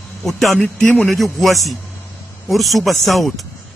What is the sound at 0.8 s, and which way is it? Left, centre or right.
Speech, left.